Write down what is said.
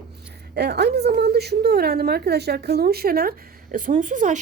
Aynı zamanda şunu da öğrendim arkadaşlar. Kalonşeler sonsuz.